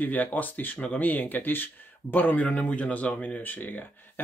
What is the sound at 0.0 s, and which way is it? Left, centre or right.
Speech, left.